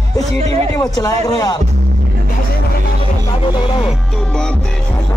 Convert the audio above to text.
ये सीटी वीटी मत चलाया करो यार। तो बातें।